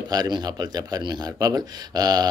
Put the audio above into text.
Phariming hapal cha phariming harpabal.